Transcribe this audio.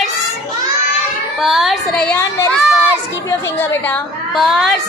Purse. Purse. Rayan, where is purse? Keep your finger, beta. Purse.